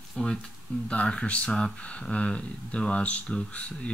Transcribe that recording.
With darker strap, the watch looks